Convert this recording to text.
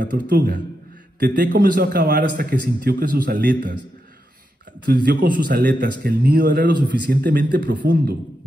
La tortuga. Teté comenzó a cavar hasta que sintió con sus aletas que el nido era lo suficientemente profundo.